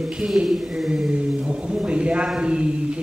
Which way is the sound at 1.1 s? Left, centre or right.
Centre.